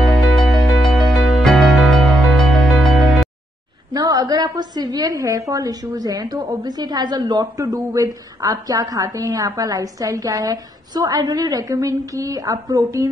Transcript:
Now अगर आपको severe hair fall issues हैं तो obviously it has a lot to do with आप क्या खाते हैं, आपका लाइफस्टाइल क्या है। सो I really recommend कि आप प्रोटीन।